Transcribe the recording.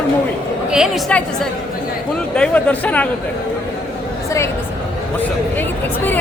Movie. Okay, ಏನು ಇಷ್ಟ ಆಯ್ತು ಸರ್? ಫುಲ್ ದೈವ ದರ್ಶನ ಆಗುತ್ತೆ. ಸರ್, ಹೇಗಿತ್ತು ಸರ್? ಹೇಗಿತ್ತು ಎಕ್ಸ್ಪೀರಿಯನ್ಸ್?